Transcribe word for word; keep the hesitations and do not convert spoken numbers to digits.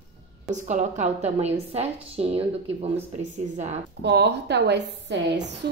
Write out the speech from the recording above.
Vamos colocar o tamanho certinho do que vamos precisar. Corta o excesso.